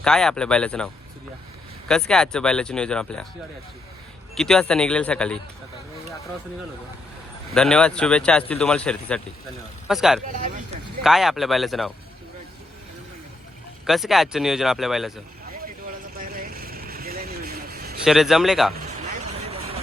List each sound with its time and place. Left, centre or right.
0.0 s speech: centre
1.9 s speech: centre
4.4 s speech: centre
7.5 s speech: centre
13.8 s speech: centre
16.1 s vehicle: right
18.0 s speech: centre